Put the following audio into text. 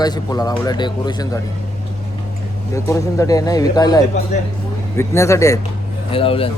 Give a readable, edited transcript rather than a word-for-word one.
अशी फुलं लावल्या डेकोरेशनसाठी. डेकोरेशनसाठी आहे ना, विकायला आहेत, विकण्यासाठी आहेत हे लावल्या.